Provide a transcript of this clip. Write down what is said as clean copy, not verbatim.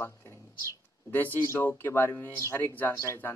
बात करेंगे। देसी डॉग के बारे में हर एक जानकारी जान।